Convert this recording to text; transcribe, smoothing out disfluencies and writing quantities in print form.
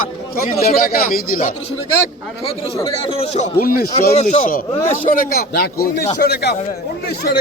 1700 টাকা, 1700 টাকা, 1700 টাকা, 1800, 1900, 1900। 1900 টাকা, 1900 টাকা, 1900।